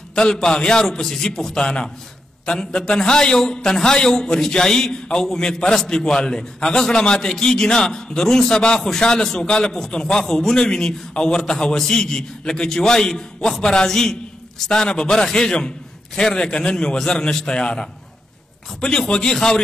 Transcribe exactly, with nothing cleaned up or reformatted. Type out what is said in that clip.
تل په اغیارو پسې ځي پښتانه. تن، د تنها یو تنها یو رجایي او امید پرست لیکوال دی. هغه زړه ماتی کیږي نه، د روڼ سبا خوشحاله سوکاله پښتونخوا خوبونه ویني او ورته هوسیږي، لکه چې وایي: وخت به راځي ستا نه به بره خېژم، خیر دی که نن مې وزر نشته یاره. خپلې خوږې خاورې.